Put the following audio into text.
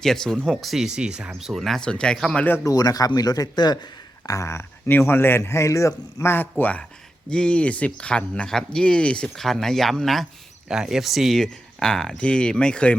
7064430 นะ สนใจเข้ามาเลือกดูนะครับ มีรถแทรกเตอร์ นิวฮอลแลนด์ให้เลือกมากกว่า 20 คันนะครับ 20 คันนะย้ำนะFC ที่ไม่เคย